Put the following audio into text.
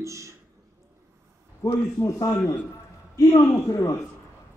Koju smo sanjali. Imamo Hrvatsku.